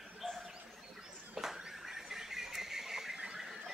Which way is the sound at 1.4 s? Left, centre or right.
Centre.